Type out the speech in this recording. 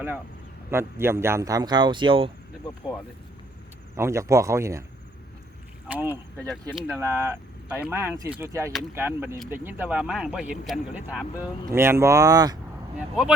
แล้ว มาเยี่ยมยามถามข่าวเซียว ได้บ่พอเลย เอาอยากพ่อเขาเห็นหยัง เอาก็อยากเห็นนั่นล่ะไปมั่งสิสุเทียเห็นกันบัดนี้ได้ยินแต่ว่ามั่งบ่เห็นกันก็เลยถามเบิ่ง แม่นบ่ เนี่ยโอ้บ่